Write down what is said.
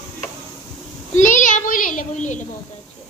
ले लिया, वही ले ले, वही ले ले, बहुत अच्छी है।